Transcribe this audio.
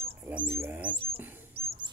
Alhamdulillah.